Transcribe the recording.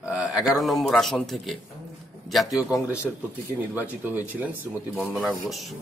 11 নম্বর আসন থেকে জাতীয় কংগ্রেসের প্রতীকে নির্বাচিত হয়েছিলেন শ্রীমতী বন্দনা ঘোষ।